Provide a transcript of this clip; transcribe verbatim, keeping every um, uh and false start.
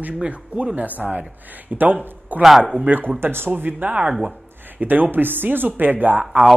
De mercúrio nessa área. Então, claro, o mercúrio está dissolvido na água. Então eu preciso pegar